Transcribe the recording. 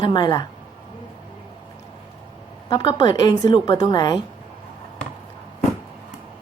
ทำไมล่ะ ปั๊บก็เปิดเองสิลูกเปิดตรงไหน